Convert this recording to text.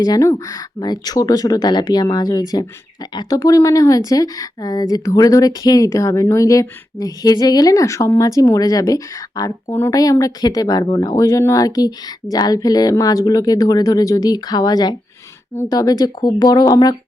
জানো, মানে ছোটো ছোটো তেলাপিয়া মাছ হয়েছে। আর এত পরিমাণে হয়েছে যে ধরে ধরে খেয়ে নিতে হবে, নইলে হেজে গেলে না সব মাছই মরে যাবে, আর কোনোটাই আমরা খেতে পারবো না। ওই জন্য আর কি জাল ফেলে মাছগুলোকে ধরে ধরে যদি খাওয়া যায়। তবে যে খুব বড় আমরা।